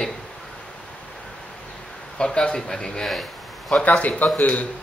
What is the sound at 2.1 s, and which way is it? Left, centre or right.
Speech, left.